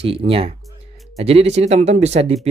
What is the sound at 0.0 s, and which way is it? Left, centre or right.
Speech, right.